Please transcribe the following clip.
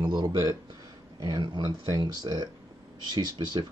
A little bit, and one of the things that she specifically